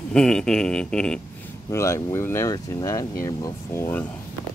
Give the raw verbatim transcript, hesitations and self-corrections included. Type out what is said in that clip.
We're like, we've never seen that here before.